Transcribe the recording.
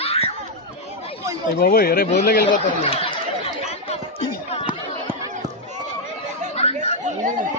అయ్య బాబోయ్, అరే బోర్లోకి వెళ్ళిపోతారు.